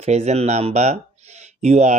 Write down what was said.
পেজের নাম বা URL।